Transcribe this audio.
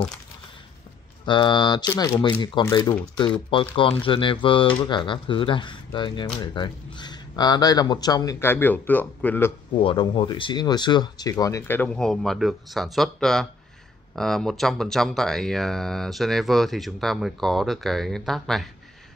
Chiếc này của mình thì còn đầy đủ từ Poicon, Geneva với cả các thứ đây. Đây anh em có thể thấy. Đây là một trong những cái biểu tượng quyền lực của đồng hồ Thụy Sĩ ngày xưa. Chỉ có những cái đồng hồ mà được sản xuất 100% tại Geneva thì chúng ta mới có được cái tác này.